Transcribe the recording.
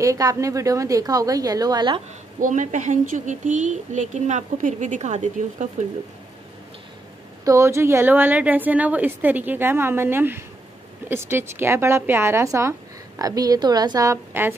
एक आपने वीडियो में देखा होगा येलो वाला, वो मैं पहन चुकी थी, लेकिन मैं आपको फिर भी दिखा देती हूँ उसका फुल लुक। तो जो येलो वाला ड्रेस है ना वो इस तरीके का है, मामा ने स्टिच किया है, बड़ा प्यारा सा। अभी ये थोड़ा सा ऐसा।